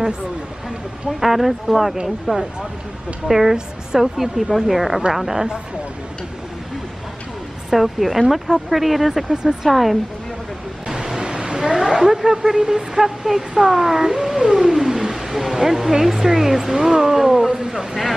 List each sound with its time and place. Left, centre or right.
1.2 s a woman's voice: centre
7.7 s a woman's voice: centre
9.3 s speech: right
9.7 s a woman's voice: centre
10.9 s vehicle: centre
11.3 s a sound: right
11.9 s speech: centre
14.6 s whale vocalization: centre
15.0 s speech: centre